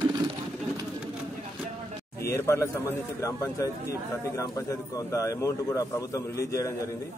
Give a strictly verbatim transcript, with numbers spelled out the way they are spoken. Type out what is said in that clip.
ఈ ఏర్పాట్లకు సంబంధించి గ్రామ పంచాయతీకి ప్రతి గ్రామ పంచాయతీకి కొంత అమౌంట్ కూడా ప్రభుత్వం రిలీజ్ చేయడం జరిగింది.